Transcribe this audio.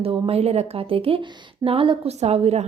ಮಹಿಳೆಯರ ಖಾತೆಗೆ 4,000.